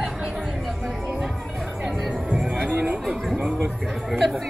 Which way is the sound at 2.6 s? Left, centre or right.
Right.